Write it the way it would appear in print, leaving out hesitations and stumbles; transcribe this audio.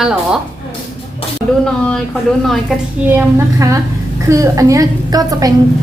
เหรอ ดูหน่อย ขอดูหน่อยกระเทียมนะคะ คืออันเนี้ยก็จะเป็น